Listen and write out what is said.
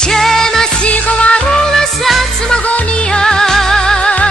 ჩემ სიყვარულსაც მგონია.